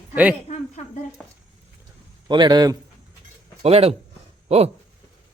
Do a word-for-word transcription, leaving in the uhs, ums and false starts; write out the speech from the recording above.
ए. थांब थांब, धरा. ओ मॅडम, ओ मॅडम, ओ.